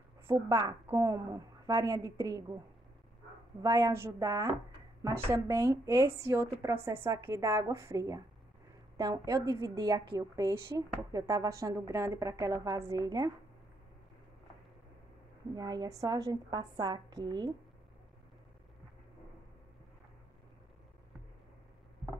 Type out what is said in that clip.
Fubá, como farinha de trigo, vai ajudar, mas também esse outro processo aqui da água fria. Então, eu dividi aqui o peixe, porque eu tava achando grande para aquela vasilha. E aí, é só a gente passar aqui.